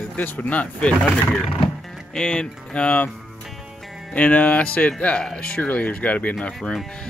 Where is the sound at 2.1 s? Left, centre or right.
Left.